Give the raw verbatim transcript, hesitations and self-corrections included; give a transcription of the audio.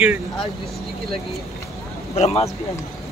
आज दूसरी की लगी। ब्रह्मास भी है।